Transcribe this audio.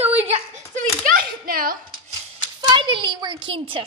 So we got it now. Finally working to.